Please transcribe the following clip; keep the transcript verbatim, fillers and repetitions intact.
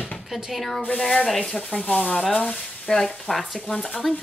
container over there that I took from Colorado. They're like plastic ones. I'll link